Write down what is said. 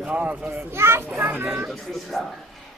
Ja, ich komme.